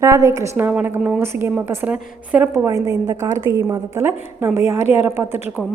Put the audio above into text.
ராதே கிருஷ்ணா. வணக்கம். நான் உங்கள் சுகியம்மா பேசுகிறேன். சிறப்பு வாய்ந்த இந்த கார்த்திகை மாதத்தில் நம்ம யார் யாரை பார்த்துட்ருக்கோம்?